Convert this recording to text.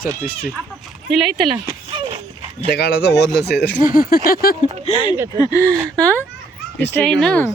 History. ಇಲ್ಲ, ಐತಲ್ಲ. ದೆಗಾಳದ ಓದ್ಲ. ಹಾಂ, ಟ್ರೈನು.